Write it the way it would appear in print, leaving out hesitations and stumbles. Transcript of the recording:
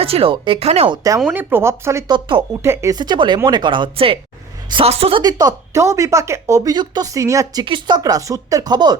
ছিল, এখানেও তেমনই প্রভাবশালী তথ্য উঠে এসেছে বলে মনে করা হচ্ছে। স্বাস্থ্যসাথীর তথ্যেও বিপাকে অভিযুক্ত সিনিয়র চিকিৎসকরা। সূত্রের খবর।